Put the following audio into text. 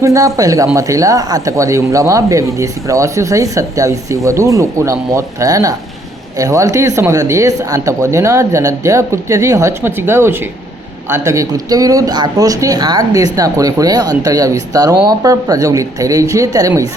કાશ્મીરના પહેલગામમાં થયેલા આતંકવાદી હુમલામાં બે વિદેશી પ્રવાસીઓ સહિત 27થી વધુ લોકોના મોત થયાના અહેવાલથી સમગ્ર દેશ આતંકવાદીઓના જઘન્ય કૃત્યથી હચમચી ગયો છે. આતંકી કૃત્ય વિરુદ્ધ આક્રોશની આગ દેશના ખૂણે ખૂણે, અંતરિયાળ વિસ્તારોમાં પણ પ્રજ્વલિત થઈ રહી છે, ત્યારે.